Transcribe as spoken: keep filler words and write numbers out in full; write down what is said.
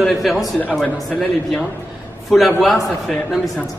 Référence, ah ouais, non, celle-là, elle est bien. Faut la voir, ça fait. Non, mais c'est un truc.